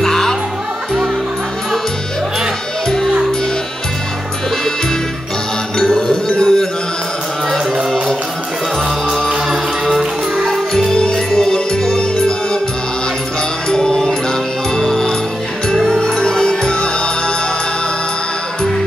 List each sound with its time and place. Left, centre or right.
0.0 s music: centre
5.8 s music: centre
6.3 s a sound: centre
10.7 s music: centre
13.7 s music: centre